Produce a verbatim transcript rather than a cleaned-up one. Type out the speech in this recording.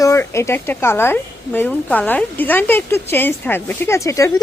এটা একটা colour, maroon colour, ডিজাইনটা একটু চেঞ্জ থাকবে, ঠিক আছে? এটার ভিতর।